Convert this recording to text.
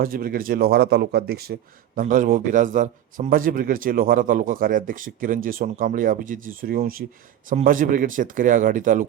संभाजी ब्रिगेडचे लोहारा तालुका अध्यक्ष धनराजभाऊ बिराजदार, संभाजी ब्रिगेडचे लोहारा तालुका कार्याध्यक्ष किरणजी सोनकांबळे, अभिजितजी सूर्यवंशी, संभाजी ब्रिगेड शेतकरी आघाडी तालुका.